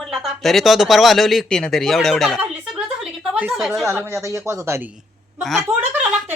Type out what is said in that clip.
म्हणलं आता तरी तो दुपार वाढवली एकटीनं तरी एवढ्या एवढ्याला. घालली, सगळं झालं की कवा झालं ते सगळं झालं म्हणजे आता 1 वाजत आली. मग काय थोडं करावं लागतंय.